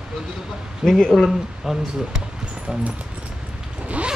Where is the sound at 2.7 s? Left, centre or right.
Right.